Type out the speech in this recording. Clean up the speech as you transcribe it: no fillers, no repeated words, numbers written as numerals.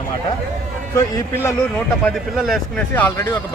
అనమాట. సో ఈ పిల్లలు 110 పిల్లలు వేసుకునేసి ఆల్రెడీ ఒక